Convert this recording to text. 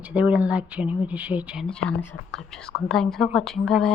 వీడియోని లైక్ చేయండి, video share చేయండి, ఛానల్ సబ్స్క్రైబ్ చేసుకోండి. Thanks for watching. Bye.